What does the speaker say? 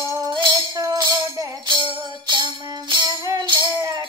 छोड़ दो तम महल।